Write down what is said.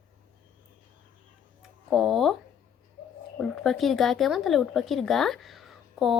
ক, উট পাখির গা কেমন? তাহলে উট পাখির গা ক।